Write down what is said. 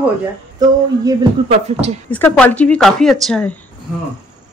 हो जाए, तो ये बिल्कुल परफेक्ट है। इसका क्वालिटी भी काफ़ी अच्छा है। हाँ।